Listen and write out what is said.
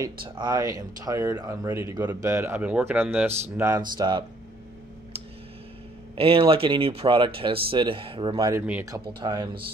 I am tired. I'm ready to go to bed. I've been working on this nonstop. And like any new product, as Sid reminded me a couple times,